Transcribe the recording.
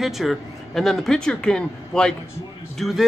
Pitcher, and then the pitcher can like do this.